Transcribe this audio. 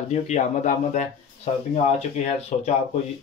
सर्दियों की आमद आमद है, सर्दियाँ आ चुकी है। सोचा आपको।